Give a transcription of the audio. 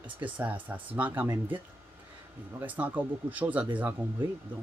Parce que ça se vend quand même vite. Il me reste encore beaucoup de choses à désencombrer. Donc,